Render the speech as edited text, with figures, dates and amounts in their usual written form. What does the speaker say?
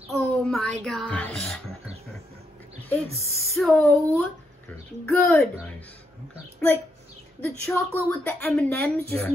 Oh my gosh. It's so good. Nice. Okay. Like the chocolate with the M&M's just